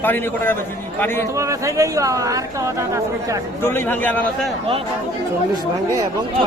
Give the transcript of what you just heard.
পারি নি টাকা বেশি পারি। 40 ভাঙে আগাম আছে। 40 ভাঙে এবং।